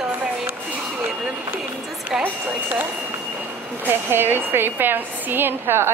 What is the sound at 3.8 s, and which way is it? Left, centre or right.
A woman's voice, right.